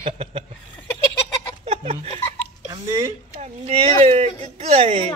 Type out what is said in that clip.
Ừ. Ăn đi. Ăn đi để cứ cười.